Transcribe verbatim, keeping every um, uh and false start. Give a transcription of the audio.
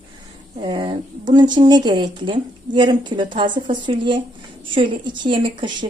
Ee, bunun için ne gerekli? Yarım kilo taze fasulye, şöyle iki yemek kaşığı.